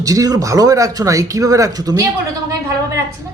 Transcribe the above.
জিনিসগুলো ভালোভাবে রাখছো না, এই কিভাবে রাখছো তুমি? কে বললো তোমাকে আমি ভালোভাবে রাখছি না?